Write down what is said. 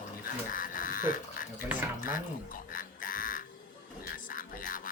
เดี๋ยวไปยามมั่ง เกาะลังกา เมื่อสามพญาวา